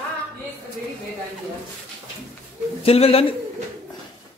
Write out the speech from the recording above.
Yes, a very bad idea. Julle wil dan.